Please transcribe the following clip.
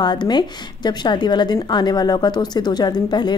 बाद में जब शादी वाला दिन आने वाला होगा तो उससे 2-4 दिन पहले।